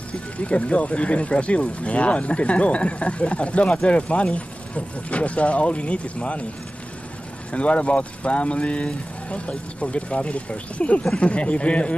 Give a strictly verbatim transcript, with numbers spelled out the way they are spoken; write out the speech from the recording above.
We can go, even in Brazil. If you want, we can go. As long as there is money, because uh, all we need is money. And what about family? Also, I just forget family first. Even